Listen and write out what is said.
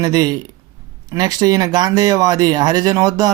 Next ఈయన గాంధేయవాది. హరిజనోద్ధార.